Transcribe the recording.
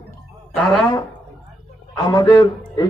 তারা আমাদের এই।